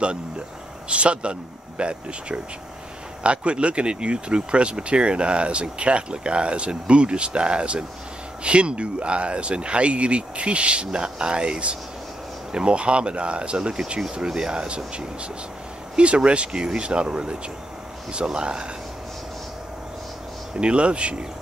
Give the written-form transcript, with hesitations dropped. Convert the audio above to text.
Southern Baptist Church. I quit looking at you through Presbyterian eyes and Catholic eyes and Buddhist eyes and Hindu eyes and Hare Krishna eyes and Mohammed eyes. I look at you through the eyes of Jesus. He's a rescue. He's not a religion. He's alive. And he loves you.